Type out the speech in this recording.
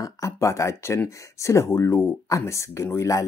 አባታችን ስለ ሁሉ አመስግኑ ይላል።